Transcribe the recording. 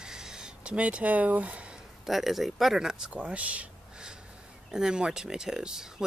Tomato. That is a butternut squash. And then more tomatoes.